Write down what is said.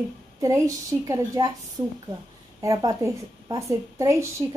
3 xícaras de açúcar. Era para ser 3 xícaras.